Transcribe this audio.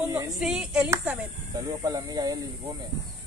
Sí, Elizabeth. Saludos para la amiga Eli Gómez.